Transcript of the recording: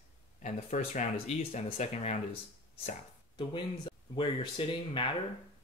And the first round is east and the second round is south. The winds where you're sitting matter.